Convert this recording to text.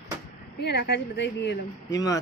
ঠিক আছে, রাখা ছিল তাই দিয়ে এলাম। ইমা।